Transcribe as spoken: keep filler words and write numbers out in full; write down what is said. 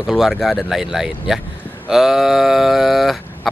Keluarga dan lain-lain ya. Eh.